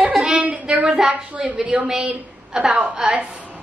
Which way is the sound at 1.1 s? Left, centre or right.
Right.